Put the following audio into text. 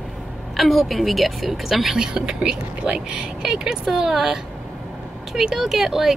I'm hoping we get food because I'm really hungry. Be like, hey Crystal, can we go get like